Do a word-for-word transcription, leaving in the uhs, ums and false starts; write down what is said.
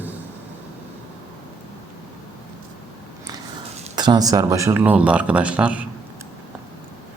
Transfer başarılı oldu arkadaşlar.